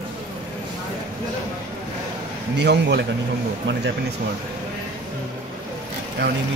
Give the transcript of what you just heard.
নিহঙ্গ লেখা, নিহঙ্গ মানে Japanese word. এখন।